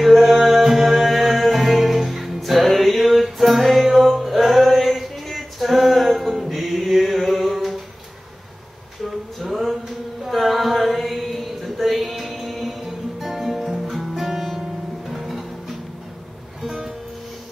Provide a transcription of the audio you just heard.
เลย เธออยู่ใจลงเอยที่เธอคนเดียว จนตายจะตี